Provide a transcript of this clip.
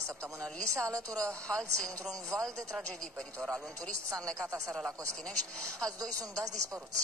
Săptămână li se alătură alții într-un val de tragedii pe litoral. Un turist s-a înnecat aseară la Costinești, alți doi sunt dați dispăruți.